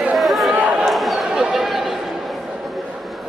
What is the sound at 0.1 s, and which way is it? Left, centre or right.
Chatter, centre.